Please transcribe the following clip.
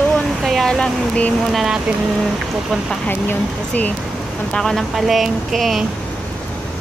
Doon, kaya lang hindi muna natin pupuntahan yun kasi punta ako ng palengke.